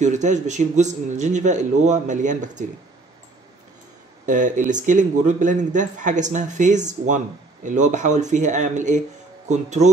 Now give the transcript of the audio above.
Curettage بشيل جزء من ال gingiva اللي هو مليان بكتيريا. ال scaling وال root planing ده في حاجة اسمها phase 1، اللي هو بحاول فيها اعمل إيه؟ Control.